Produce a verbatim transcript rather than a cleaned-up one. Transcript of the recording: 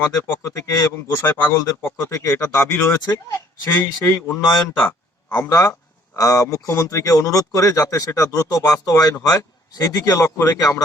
আমাদের পক্ষ থেকে এবং গোসাই পাগলদের পক্ষ থেকে এটা দাবি রয়েছে। সেই সেই উন্নয়নটা আমরা আহ, মুখ্যমন্ত্রীকে অনুরোধ করে যাতে সেটা দ্রুত বাস্তবায়ন হয়, সেই দিকে লক্ষ্য রেখে আমরা।